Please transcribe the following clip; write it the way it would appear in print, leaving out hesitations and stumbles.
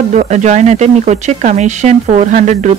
Join అయితే మీకు వచ్చే కమిషన్ 400.